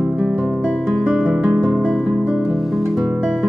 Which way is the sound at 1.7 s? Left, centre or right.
Centre.